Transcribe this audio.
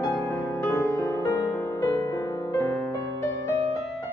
(no speech)